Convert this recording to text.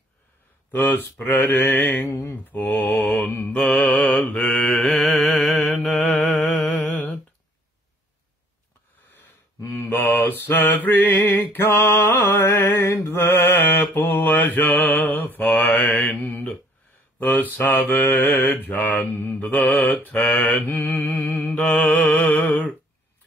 the spreading thorn, the linnet. Thus every kind their pleasure find, the savage and the tender.